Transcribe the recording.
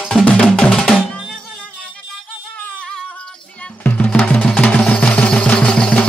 (no speech)